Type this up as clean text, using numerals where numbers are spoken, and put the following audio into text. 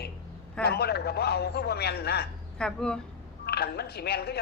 ค่ะ จำบ่ได้ก็บ่เอา คือบ่แม่นนะ ค่ะปู่ คันมันสิแม่นคือจ